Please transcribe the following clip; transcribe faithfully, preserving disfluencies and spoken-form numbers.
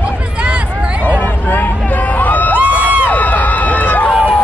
Whoop his ass, right?